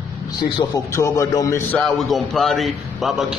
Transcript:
6th of October, don't miss out. We're gonna party, barbecue.